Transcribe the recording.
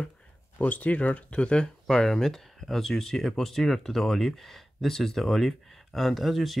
Posterior to the pyramid, as you see, posterior to the olive, this is the olive, and as you see.